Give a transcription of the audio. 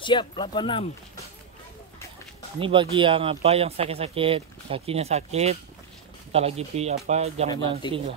Siap 86. Ini bagi yang apa, yang sakit-sakit, kakinya sakit, kita lagi pi apa, jangan-jangan sini lah.